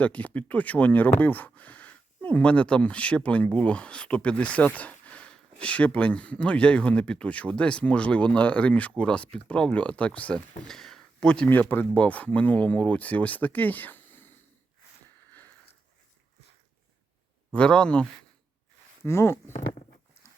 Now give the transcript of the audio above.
Всяких підточувань робив. Ну, у мене там щеплень було 150 щеплень. Ну, я його не підточував. Десь, можливо, на ремішку раз підправлю, а так все. Потім я придбав в минулому році ось такий Верано. Ну,